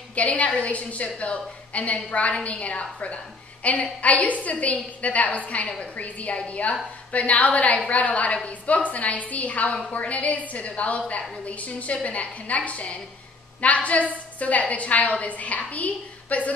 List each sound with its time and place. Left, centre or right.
0.1 s a woman's voice: left